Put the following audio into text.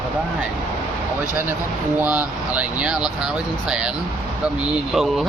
ก็ได้ เอาไว้ใช้ในครอบครัวอะไรอย่างเงี้ยราคาไว้ถึงแสนก็มี Phung.